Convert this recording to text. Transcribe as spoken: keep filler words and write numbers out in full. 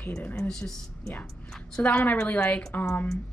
And it's just, yeah. So that one I really like. Um,